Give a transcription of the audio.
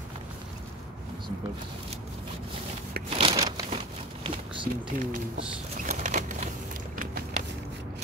And some books. Books and things.